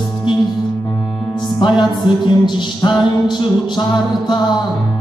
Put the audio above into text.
Wszystkich z pajacykiem dziś tańczył czarta.